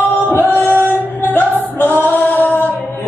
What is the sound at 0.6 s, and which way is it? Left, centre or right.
Singing, left.